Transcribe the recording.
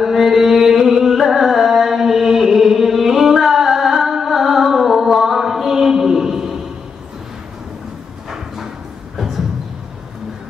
الله إلا من رحم.